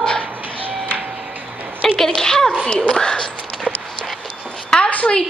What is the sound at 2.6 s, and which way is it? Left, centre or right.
Speech, left.